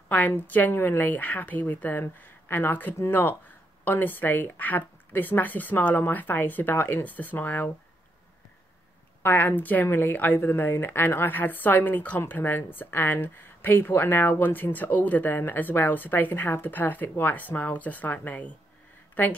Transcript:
I am genuinely happy with them, and I could not honestly have this massive smile on my face about InstaSmile. I am generally over the moon, and I've had so many compliments, and people are now wanting to order them as well so they can have the perfect white smile just like me. Thank